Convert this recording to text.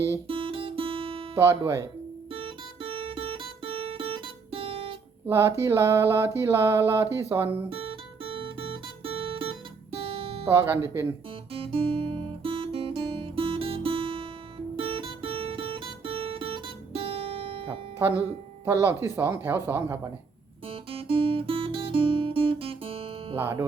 ต่อด้วย ลาที่ลาลาที่ลาลาที่ซอน ต่อกันที่เป็น ครับท่อนรองที่สองแถวสองครับวันนี้ ลาโด